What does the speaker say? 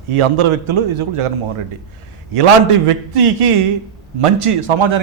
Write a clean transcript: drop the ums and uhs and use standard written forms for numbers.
ఈ అందరు వ్యక్తులు ఇది జగన్మోహన్ రెడ్డి. ఇలాంటి వ్యక్తికి మంచి సమాజానికి.